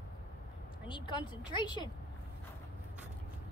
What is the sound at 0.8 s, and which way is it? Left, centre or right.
Speech, centre.